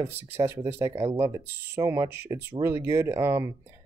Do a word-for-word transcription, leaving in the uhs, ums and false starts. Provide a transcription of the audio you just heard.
Of success with this deck. I love it so much. It's really good. Um,